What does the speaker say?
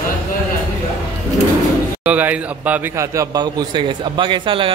तो गाइस अब्बा भी खाते हो, अब्बा को पूछते कैसे, अब्बा कैसा लगा?